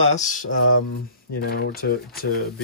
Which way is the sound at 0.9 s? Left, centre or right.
Left.